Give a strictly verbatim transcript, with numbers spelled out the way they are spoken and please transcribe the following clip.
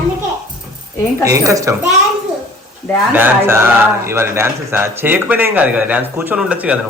ఏం? ఏం కష్టం? డాన్సా? ఇవాళ డాన్సెసా? చేయకపోయినా ఏం కాదు కదా, డాన్స్ కూర్చొని ఉండొచ్చు కదా.